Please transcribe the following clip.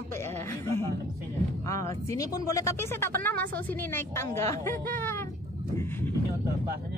Di belakang ada mesinnya. Ah, sini pun boleh, tapi saya tak pernah masuk sini naik tangga. Oh. Ini untuk busnya.